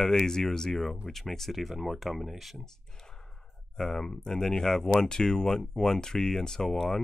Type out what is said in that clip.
A00, which makes it even more combinations. And then you have 1, 2, 1, 1, 3, and so on.